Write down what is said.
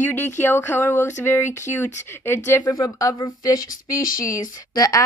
Unique yellow color looks very cute and different from other fish species. The